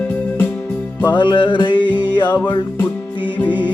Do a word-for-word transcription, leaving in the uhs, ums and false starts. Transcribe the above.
பலரை அவள் குத்தி.